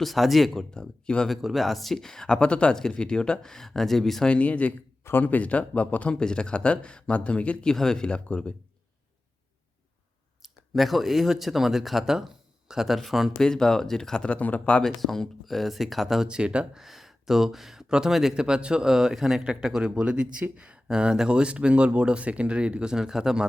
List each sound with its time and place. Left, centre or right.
0.0 s speech: centre
0.7 s speech: centre
1.3 s speech: centre
4.3 s speech: left
7.6 s speech: centre
10.4 s speech: centre
13.4 s speech: centre
14.3 s speech: left
14.8 s speech: centre
16.2 s speech: centre
16.7 s speech: centre
18.3 s a man's voice: centre